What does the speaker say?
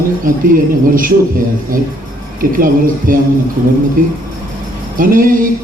હતી અને વર્ષો થયા સાહેબ, કેટલા વર્ષ થયા મને ખબર નથી. અને એ